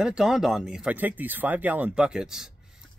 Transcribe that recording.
Then it dawned on me, if I take these 5-gallon buckets